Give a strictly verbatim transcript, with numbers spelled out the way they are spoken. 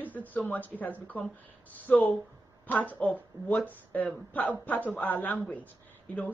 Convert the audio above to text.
Used it so much, it has become so part of what um, part, part of our language, you know.